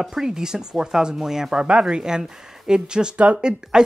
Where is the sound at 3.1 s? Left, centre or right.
Right.